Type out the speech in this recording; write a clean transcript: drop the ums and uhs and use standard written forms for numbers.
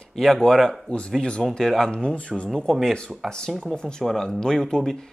E agora os vídeos vão ter anúncios no começo, assim como funciona no YouTube.